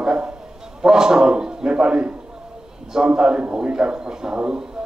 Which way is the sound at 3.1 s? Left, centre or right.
Right.